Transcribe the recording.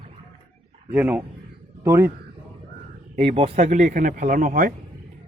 যেন তড়িৎ এই বস্তাগুলি এখানে ফেলানো হয়।